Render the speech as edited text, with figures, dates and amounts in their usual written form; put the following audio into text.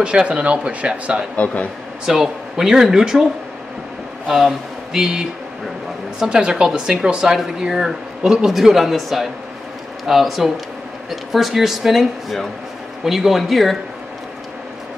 Shaft and an output shaft side. Okay. So when you're in neutral, sometimes they're called the synchro side of the gear. We'll do it on this side. So first gear is spinning. Yeah. When you go in gear,